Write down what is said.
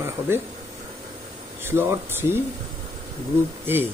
হবে slot 3 group এ।